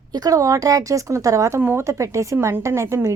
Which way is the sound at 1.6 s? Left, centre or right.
Right.